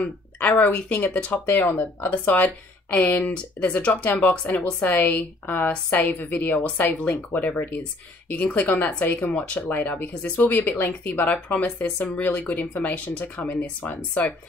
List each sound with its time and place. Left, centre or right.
0.0 s speech: left